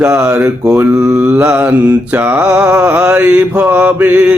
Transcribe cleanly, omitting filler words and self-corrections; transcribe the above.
যার কল্যাণ চাই ভবে।